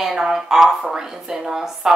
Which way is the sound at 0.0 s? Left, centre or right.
Centre.